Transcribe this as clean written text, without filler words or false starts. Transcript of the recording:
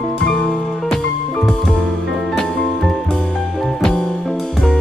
(no speech)